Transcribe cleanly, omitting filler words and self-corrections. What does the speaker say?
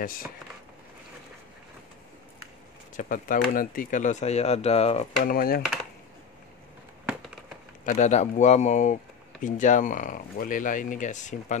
Guys. Siapa tahu nanti kalau saya ada apa namanya, ada anak buah mau pinjam, bolehlah ini guys, simpan.